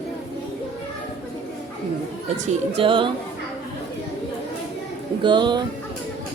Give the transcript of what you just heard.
પછી જ, ગ.